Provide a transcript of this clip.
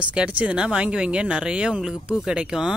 கிடச்சிதுன்னா வாங்கி வைங்க, நிறைய உங்களுக்கு பூ கிடைக்கும்.